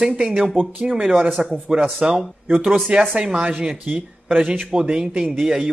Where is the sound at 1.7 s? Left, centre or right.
Right.